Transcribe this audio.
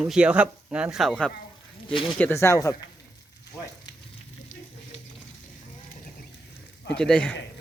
งูเขียวครับ งานเข้าครับ เจองูเขียวแต่เช้าครับ มันจะได้